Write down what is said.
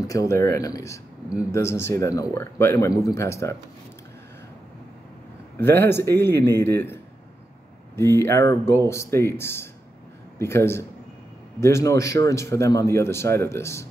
Kill their enemies. It doesn't say that nowhere. But anyway, moving past that. That has alienated the Arab Gulf states because there's no assurance for them on the other side of this.